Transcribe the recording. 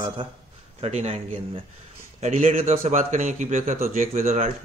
था 39 गेंद में। एडिलेड की तरफ से बात करेंगे की प्लेयर का तो जेक वेदरल्ड।